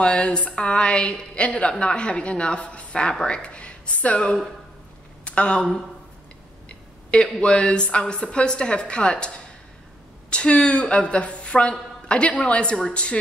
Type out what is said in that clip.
Was I ended up not having enough fabric. So I was supposed to have cut two of the front. I didn't realize there were two.